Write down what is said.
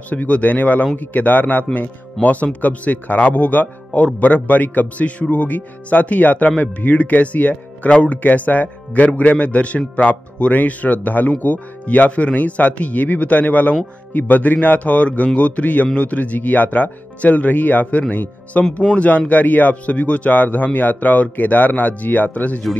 सभी को देने वाला हूं कि केदारनाथ में मौसम कब से खराब होगा और बर्फबारी कब से शुरू होगी, साथ ही यात्रा में भीड़ कैसी है, क्राउड कैसा है, गर्भगृह में दर्शन प्राप्त हो रहे हैं श्रद्धालुओं को या फिर नहीं। साथ ही ये भी बताने वाला हूं कि बद्रीनाथ और गंगोत्री यमुनोत्री जी की यात्रा चल रही या फिर नहीं। संपूर्ण जानकारी है आप सभी को चार धाम यात्रा और केदारनाथ जी यात्रा से जुड़ी।